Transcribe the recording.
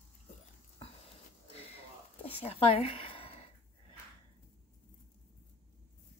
Sapphire.